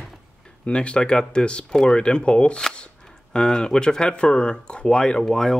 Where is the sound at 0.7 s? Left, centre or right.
Left.